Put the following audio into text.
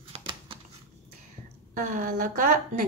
แล้วก็